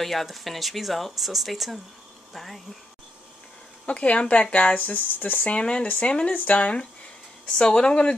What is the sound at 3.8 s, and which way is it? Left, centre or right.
Speech, left.